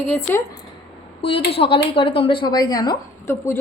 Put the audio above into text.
গেছে। পুজো তো সকালেই করে, তোমরা সবাই জানো। তো পুজো।